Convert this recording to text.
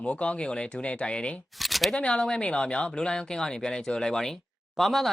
မိုးကောင်းကင်ကိုလည်းဒူးနဲ့တိုက်ရဲတယ်။ပရိသတ်များအားလုံးပဲမင်္ဂလာပါ။ Blue Lion King ကနေပြန်လည်ကြိုလိုက်ပါရင်။ဘာမှသာ။